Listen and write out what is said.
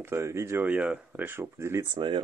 Видео я решил поделиться, наверное.